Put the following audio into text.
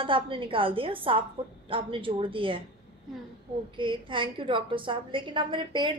आपने निकाल दिया, सांप को आपने जोड़ दिया है। Okay, thank you doctor साहब, लेकिन आप मेरे पेट।